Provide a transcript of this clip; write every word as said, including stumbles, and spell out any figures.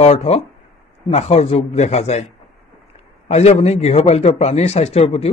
অৰ্থ নাশৰ যোগ দেখা যায়। আজি আপুনি গৃহপালিত প্ৰাণীৰ স্বাস্থ্যৰ প্ৰতিও।